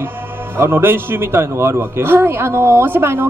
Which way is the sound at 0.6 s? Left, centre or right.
Right.